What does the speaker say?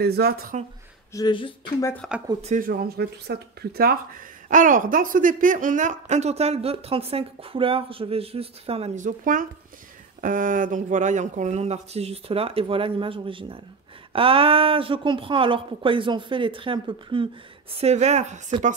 Les autres, je vais juste tout mettre à côté. Je rangerai tout ça plus tard. Alors, dans ce DP, on a un total de 35 couleurs. Je vais juste faire la mise au point. Donc voilà, il y a encore le nom de l'artiste juste là. Et voilà l'image originale. Ah, je comprends alors pourquoi ils ont fait les traits un peu plus sévères. C'est parce